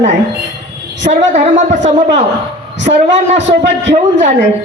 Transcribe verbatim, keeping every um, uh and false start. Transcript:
आहे. सर्व धर्म समभाव, सर्वांना सोबत घेऊन जाणे.